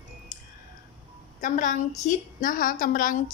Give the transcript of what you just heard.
กำลังคิดนะคะกำลัง